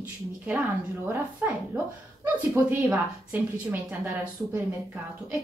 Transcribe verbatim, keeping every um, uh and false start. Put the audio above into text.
Michelangelo o Raffaello, non si poteva semplicemente andare al supermercato e